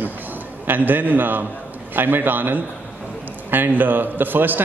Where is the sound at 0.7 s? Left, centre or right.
Right.